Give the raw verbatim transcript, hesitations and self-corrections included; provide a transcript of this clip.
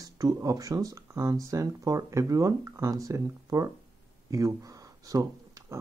Two options, unsend for everyone, unsend for you. So.